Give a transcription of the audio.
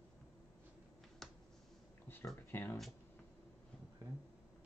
We'll start by Kanoing. Okay.